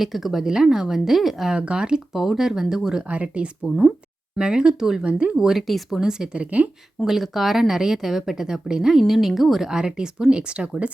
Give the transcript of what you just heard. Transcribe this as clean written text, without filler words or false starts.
பதிலாக நான் வந்து கார்லிக் பவுடர் வந்து ஒரு 1/2 டீஸ்பூனும், மிளகுத்தூள் வந்து 1 டீஸ்பூனும் சேர்த்துருக்கேன். உங்களுக்கு காரம் நிறைய தேவைப்பட்டது அப்படின்னா இன்னும் நீங்கள் ஒரு 1/2 டீஸ்பூன் எக்ஸ்ட்ரா கூட.